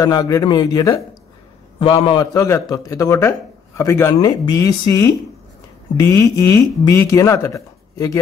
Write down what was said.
අග්‍රයට මේ විදිහට වාමාවර්තව ගත්තොත් එතකොට අපි ගන්නෙ B C D E B කියන අතට. ඒ